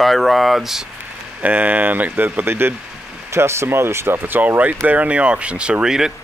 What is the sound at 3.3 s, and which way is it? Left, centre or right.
Speech, right.